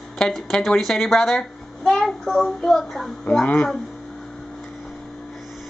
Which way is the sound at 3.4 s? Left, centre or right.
Left.